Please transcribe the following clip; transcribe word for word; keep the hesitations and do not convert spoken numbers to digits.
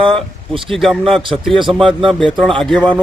ઉસ્કી ગામના ક્ષત્રિય સમાજના બે ત્રણ આગેવાનો.